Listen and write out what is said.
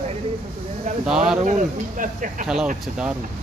দারুণ খেলা হচ্ছে, দারুণ।